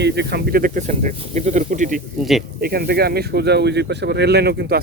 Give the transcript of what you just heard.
এই যে খাম্বিটা দেখতেছেন, যে বিদ্যুতের খুঁটিটি, জি, এখান থেকে আমি সোজা ওই যে পাশে আবার রেল লাইনও কিন্তু।